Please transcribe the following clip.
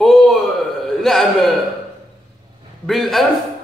نعم بالأنف.